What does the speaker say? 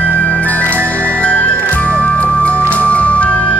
(no speech)